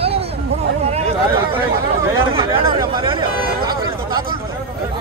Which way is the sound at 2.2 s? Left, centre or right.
Centre.